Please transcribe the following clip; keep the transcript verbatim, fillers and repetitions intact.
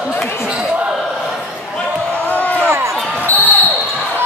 Crap.